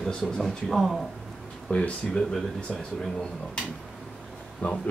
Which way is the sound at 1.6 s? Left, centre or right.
Left.